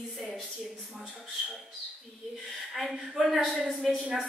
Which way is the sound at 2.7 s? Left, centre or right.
Centre.